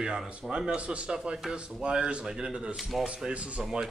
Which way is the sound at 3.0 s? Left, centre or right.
Right.